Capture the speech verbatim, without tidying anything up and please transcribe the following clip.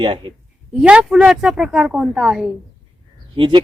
आहेत. या फुलाचा प्रकार कोणता आहे? हे जे.